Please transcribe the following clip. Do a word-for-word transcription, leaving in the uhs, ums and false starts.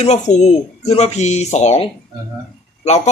ขึ้นว่า full ขึ้นว่า พี สอง อ่าฮะ เราก็